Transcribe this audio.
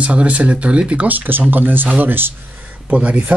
Condensadores electrolíticos, que son condensadores polarizados.